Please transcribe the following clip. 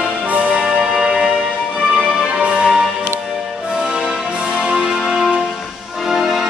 (no speech)